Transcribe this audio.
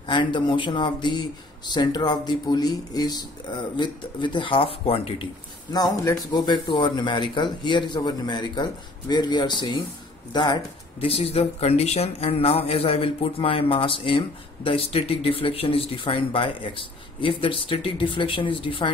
And the motion of the center of the pulley is with a half quantity. Now let's go back to our numerical. Here is our numerical where we are saying that this is the condition, and now as I will put my mass m, the static deflection is defined by x. If the static deflection is defined